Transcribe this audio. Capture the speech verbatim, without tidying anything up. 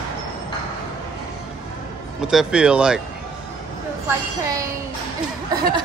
What that feel like? Feels like pain.